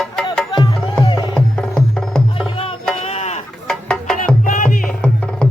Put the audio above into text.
அட பாவி. ஐயோ அம்மா, அட பாவி.